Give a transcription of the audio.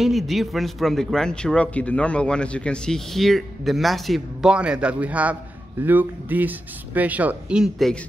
Mainly difference from the Grand Cherokee, the normal one, as you can see here, the massive bonnet that we have. Look, these special intakes.